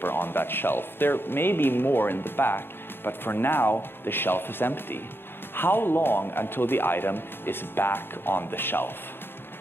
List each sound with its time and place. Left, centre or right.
0.0 s speech: left